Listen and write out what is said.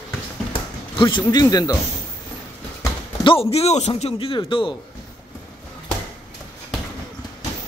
그렇지, 움직이면 된다. 너 움직여, 상체 움직여, 너.